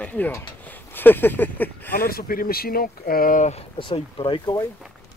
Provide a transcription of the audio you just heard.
Ja. Anders op hierdie masjien ook is hy breakaway.